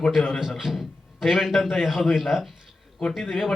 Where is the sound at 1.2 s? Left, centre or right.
Centre.